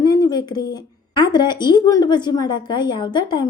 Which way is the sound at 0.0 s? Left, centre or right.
Centre.